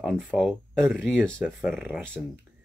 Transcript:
Aanval 'n reuse verrassing.